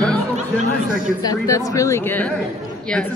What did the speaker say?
That's really good. Yeah.